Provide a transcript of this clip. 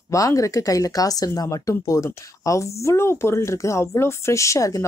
வாங்குறதுக்கு கையில் காசு இருந்தால் மட்டும் போதும். அவ்வளோ பொருள் இருக்குது, அவ்வளோ ஃப்ரெஷ்ஷாக இருக்குது. இந்த